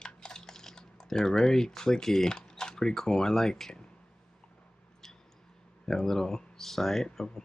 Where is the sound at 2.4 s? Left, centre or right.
Centre.